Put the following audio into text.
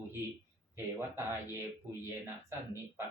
Devatā yebhuyyena sannipatitā